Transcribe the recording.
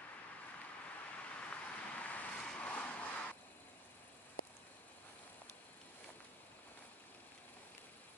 (no speech)